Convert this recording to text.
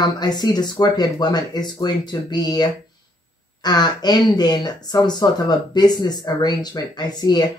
I see the Scorpion woman is going to be ending some sort of a business arrangement. I see.